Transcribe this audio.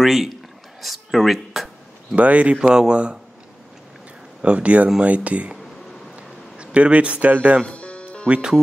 Free spirit. By the power of the Almighty. Spirits, tell them, we too.